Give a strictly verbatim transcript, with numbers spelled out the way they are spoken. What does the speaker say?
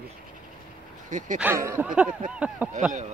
Öyle.